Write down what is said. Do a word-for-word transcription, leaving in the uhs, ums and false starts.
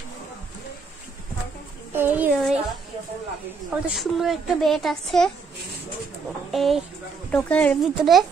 এই ওই কত সুন্দর একটা বেড আছে এই দোকানের ভিতরে।